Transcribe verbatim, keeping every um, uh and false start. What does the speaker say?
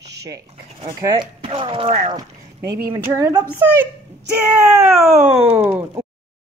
Shake, okay? Maybe even turn it upside down.